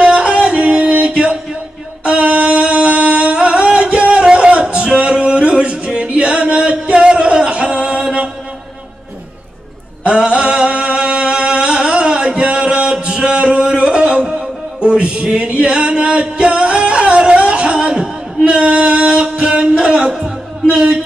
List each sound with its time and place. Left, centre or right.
0.0 s music: right
10.0 s chant: right
14.2 s music: centre
14.8 s male singing: right
16.3 s music: right